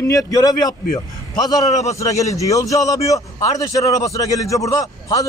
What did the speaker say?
Emniyet görev yapmıyor. Pazar arabasına gelince yolcu alamıyor. Ardeşen arabasına gelince burada.